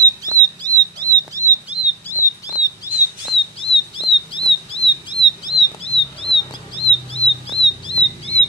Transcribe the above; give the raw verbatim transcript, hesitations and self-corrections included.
(no speech)